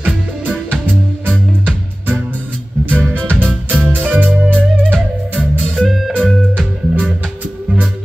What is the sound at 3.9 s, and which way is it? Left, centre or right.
Music, right.